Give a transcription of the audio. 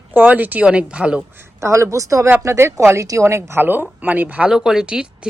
Quality অনেক ভালো। তাহলে বুঝতে হবে আপনাদের কোয়ালিটি অনেক ভালো, মানে ভালো কোয়ালিটির।